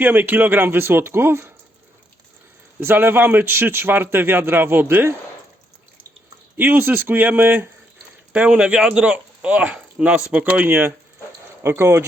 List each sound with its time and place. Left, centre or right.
0.0 s a man's voice: right
2.8 s a man's voice: right
6.6 s a man's voice: right
8.3 s speech: right
11.6 s speech: right